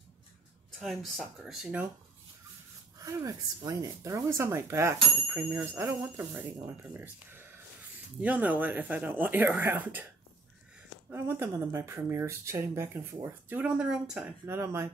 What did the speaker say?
Time suckers, you know? How do I explain it? They're always on my back at the premieres. I don't want them writing on my premieres. You'll know it if I don't want you around. I don't want them on my premieres chatting back and forth. Do it on their own time, not on my